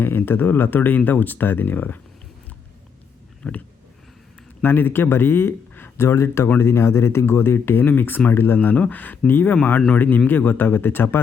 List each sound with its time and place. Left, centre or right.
0.0 s speech: left
3.4 s a sound: centre
4.6 s speech: left